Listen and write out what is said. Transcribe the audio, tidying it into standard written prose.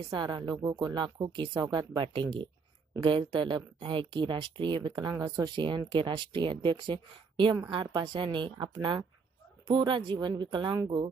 बेसहारा लोगों को लाखों की सौगात बांटेंगे। गौरतलब है कि राष्ट्रीय विकलांग एसोसिएशन के राष्ट्रीय अध्यक्ष MR Pasha ने अपना पूरा जीवन विकलांगों।